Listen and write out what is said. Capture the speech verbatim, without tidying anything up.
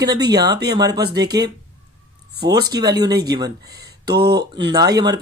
लेकिन अभी यहाँ पे हमारे पास देखें फोर्स की वैल्यू नहीं गिवन, तो ना ही हमारे।